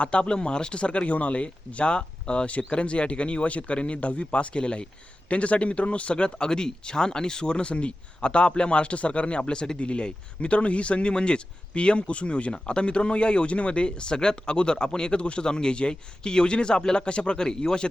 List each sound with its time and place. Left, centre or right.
0.0 s speech: left
9.4 s speech: centre
17.3 s a man's voice: centre